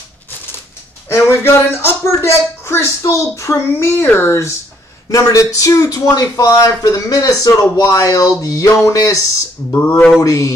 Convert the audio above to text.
And we've got an Upper Deck Crystal Premieres, number to 225 for the Minnesota Wild, Jonas Brodin.